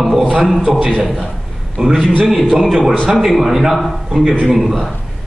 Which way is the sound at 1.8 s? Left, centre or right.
Right.